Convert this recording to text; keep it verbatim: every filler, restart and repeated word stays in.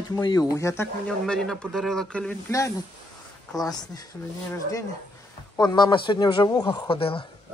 Мої уги. А так мені он Маріна подарила Кельвін Кляйни. Класні, на день рождения. Он, мама сьогодні вже в угах ходила.